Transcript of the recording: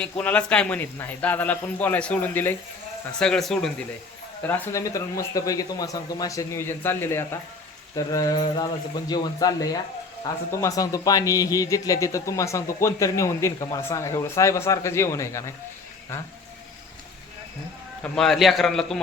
कोणालाच काय म्हणत नाही. दादाला पण बोलाय सोडून दिलंय, सगळं सोडून दिलंय. तर असं द्या मित्रांनो, मस्तपैकी तुम्हाला सांगतो माश्या नियोजन चाललेलं आहे आता. तर दादाचं पण जेवण चाललंय या. असं तुम्हाला सांगतो, पाणी ही जिथल्या तिथं तुम्हाला सांगतो कोणतरी नेऊन देईन का मला सांगा? एवढं साहेबासारखं जेवण आहे का नाही? हा, लेकरांना तुम्हाला.